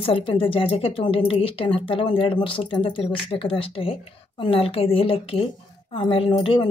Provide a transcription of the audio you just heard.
ಸ್ವಲ್ಪ ಜಾಜಕ್ಕೆ ತೊಗೊಂಡೇನ್ರಿ, ಇಷ್ಟೇನು ಹತ್ತಲ್ಲ, ಒಂದು 2-3 ಸುತ್ತಿಂದ ತಿರುಗಿಸ್ಬೇಕದ ಅಷ್ಟೇ. ಒಂದು 4-5 ಏಲಕ್ಕಿ, ಆಮೇಲೆ ನೋಡಿರಿ. ಒಂದು.